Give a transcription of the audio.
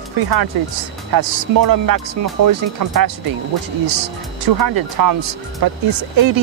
300 has smaller maximum hoisting capacity, which is 200 tons, but is 80